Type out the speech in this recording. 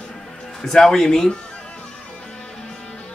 Is that what you mean?